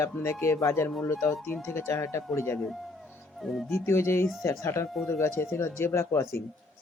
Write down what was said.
আপনাদেরকে বাজার মূল্য তাও 3 থেকে 4 হাজার টাকা পড়ে যাবে। এবং দ্বিতীয় যে শাটার কবুতর আছে সেটা জেব্রা ক্রসিং।